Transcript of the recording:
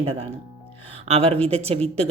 അവർ വിതച്ച വിത്തുകൾ.